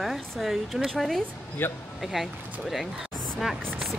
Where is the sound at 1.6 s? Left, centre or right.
Left.